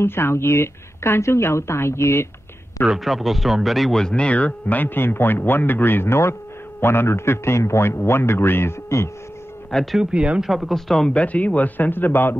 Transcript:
驟雨，間中有大雨。 Of Tropical Storm Betty was near 19.1 degrees north, 115.1 degrees east. At 2 p.m., Tropical Storm Betty was centered about